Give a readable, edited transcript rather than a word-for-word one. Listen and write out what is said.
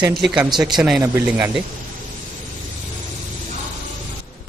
Recently construction అయిన building అండి.